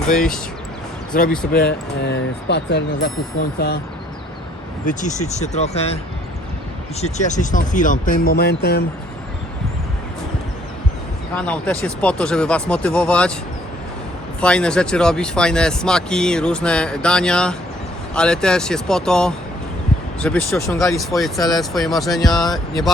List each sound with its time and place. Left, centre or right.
1.1 s speech: left
4.9 s speech: left
7.0 s speech: left
11.3 s speech: centre
14.4 s speech: centre